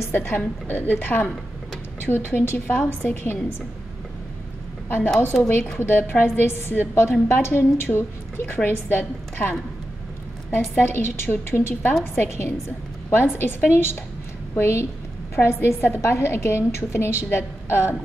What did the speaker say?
The time to 25 seconds. And also we could press this bottom button to decrease the time. Let's set it to 25 seconds. Once it's finished, we press this set button again to finish the